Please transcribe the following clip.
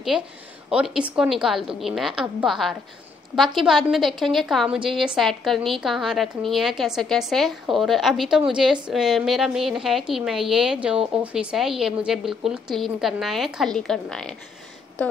के, और इसको निकाल दूंगी मैं अब बाहर। बाकी बाद में देखेंगे कहाँ मुझे ये सेट करनी, कहाँ रखनी है, कैसे कैसे। और अभी तो मुझे मेरा मेन है कि मैं ये जो ऑफिस है ये मुझे बिल्कुल क्लीन करना है, खाली करना है। तो।